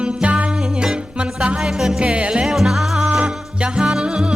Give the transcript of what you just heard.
ใจ มันสายเกินแก่แล้วนะ จะหัน